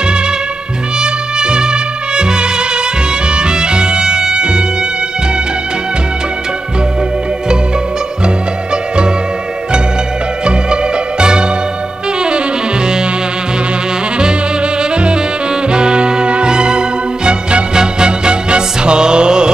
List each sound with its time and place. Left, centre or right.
1.0 s music: right
10.4 s music: right
14.8 s saxophone: right
15.7 s music: right